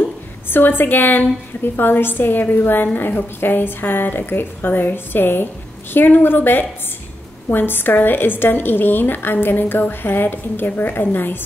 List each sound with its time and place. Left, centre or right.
0.0 s a woman's voice: left